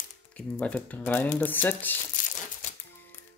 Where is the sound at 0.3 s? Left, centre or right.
Centre.